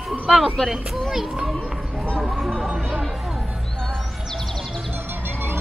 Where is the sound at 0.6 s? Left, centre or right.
Centre.